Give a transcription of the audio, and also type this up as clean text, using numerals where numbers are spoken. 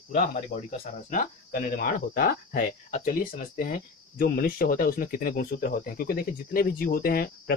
पूरा हमारी बॉडी का संरचना का निर्माण होता है। अब चलिए समझते हैं जो मनुष्य होता है उसमें कितने गुणसूत्र होते हैं, क्योंकि देखिए जितने भी जीव होते हैं।